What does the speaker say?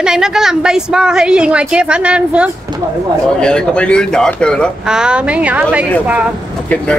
Này nó có làm baseball hay gì ngoài kia phải không anh Phương? Đúng rồi. Vậy có mấy đứa nhỏ chơi đó. Ờ, mấy nhỏ baseball. Học sinh.